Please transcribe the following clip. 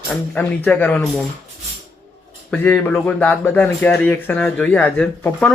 આમ આમ નીચે કરવાનું મોમ, પછી એ લોકો દાંત બતાવે ને ક્યાં રિએક્શન આવે જોઈએ. આજે પપ્પાનું.